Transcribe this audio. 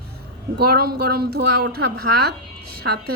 গরম গরম ধোয়া ওঠা ভাত, সাথে।